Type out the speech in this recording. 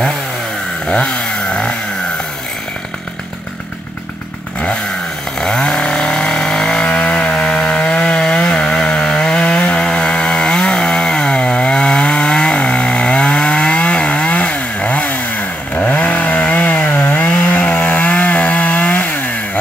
(no speech)